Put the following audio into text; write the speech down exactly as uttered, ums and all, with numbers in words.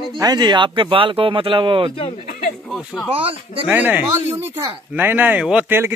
नहीं जी, आपके बाल को मतलब बाल नहीं नहीं बाल यूनिक है। नहीं नहीं, वो तेल की।